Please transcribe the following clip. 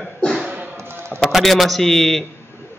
Apakah dia masih?